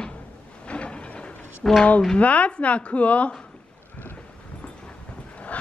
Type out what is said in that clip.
Well, that's not cool.